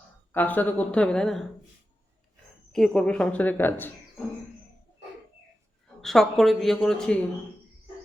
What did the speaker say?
কাজটা তো করতে হবে, তাই না? কী করবে সংসারের কাজ? শখ করে বিয়ে করেছি।